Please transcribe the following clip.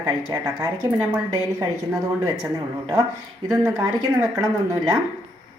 കഴിക്കാം കേട്ടോ. കാരയ്ക്ക പിന്നെ നമ്മൾ ഡെയിലി കഴിക്കുന്നത് കൊണ്ട് വെച്ചെന്നേ ഉള്ളൂ കേട്ടോ. ഇതൊന്നും കാരയ്ക്കൊന്നും വെക്കണമെന്നൊന്നുമില്ല.